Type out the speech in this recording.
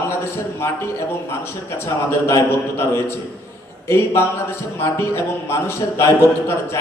বাংলাদেশের মাটি এবং মানুষের কাছে আমাদের দায়বদ্ধতা রয়েছে। এই বাংলাদেশের মাটি এবং মানুষের দায়বদ্ধতার।